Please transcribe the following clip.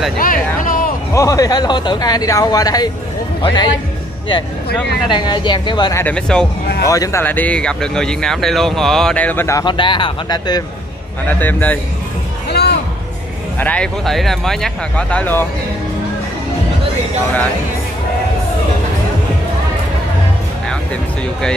Là những cái áo. Ôi hello, tưởng ai đi đâu qua đây. Hồi nãy gì? Nó đang gian cái bên Idemitsu. Ôi chúng ta lại đi gặp được người Việt Nam đây luôn. Ồ, đây là bên đội Honda, Honda Team. Honda Team đây. Hello. Ở đây Phú Thủy này mới nhắc là có tới luôn. Rồi. Áo team Suzuki.